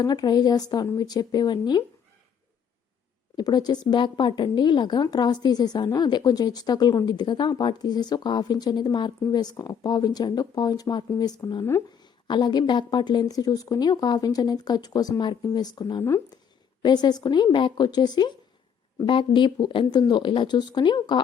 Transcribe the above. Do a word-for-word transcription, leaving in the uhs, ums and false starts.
Try చేస్తాను మీరు చెప్పేవన్నీ. ఇప్పుడు వచ్చేసి బ్యాక్ పార్ట్ అండి. ఇలాగా క్రాస్ తీసేసాను. అదే కొంచెం హెచ్చు తగ్గులుగా ఉండిద్ది కదా, ఆ పార్ట్ తీసేసి ఒక హాఫ్ ఇంచ్ అనేది మార్కింగ్ వేసుకో, ఒక పావు ఇంచ్ అండి, ఒక పావు ఇంచ్ మార్కింగ్ వేసుకున్నాను. అలాగే back part length చూసుకుని ఒక హాఫ్ ఇంచ్ అనేది ఖర్చు కోసం మార్కింగ్ వేసుకున్నాను. వేసేసుకుని బ్యాక్ వచ్చేసి బ్యాక్ డీప్ ఎంత ఉందో ఇలా చూసుకుని ఒక.